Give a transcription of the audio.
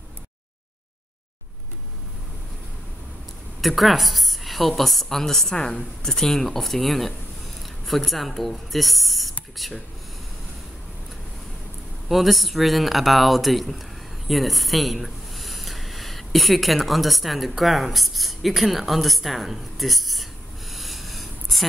The graphs help us understand the theme of the unit. For example, this picture. Well, this is written about the unit theme. If you can understand the graphs, you can understand this.